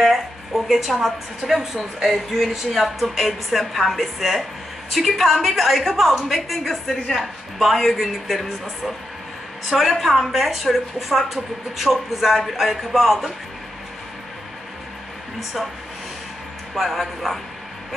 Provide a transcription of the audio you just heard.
Ve o geçen hatırlıyor musunuz? Düğün için yaptığım elbisenin pembesi. Çünkü pembe bir ayakkabı aldım. Bekleyin göstereceğim. Banyo günlüklerimiz nasıl? Şöyle pembe, şöyle ufak topuklu çok güzel bir ayakkabı aldım. Nasıl? Bayağı güzel.